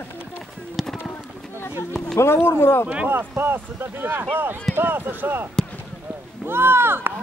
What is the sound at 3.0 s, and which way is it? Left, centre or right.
Speech, right.